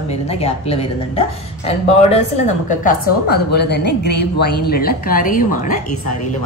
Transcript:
വരുന്ന ഗ്യാപ്പിൽ വരുന്നുണ്ട്. ആൻഡ് ബോർഡേഴ്സിൽ നമുക്ക് കസവും അതുപോലെ തന്നെ ഗ്രേപ്പ് വൈനിലുള്ള കരയുമാണ് ഈ സാരിയിൽ.